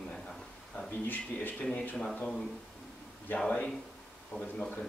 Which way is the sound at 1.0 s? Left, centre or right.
Left.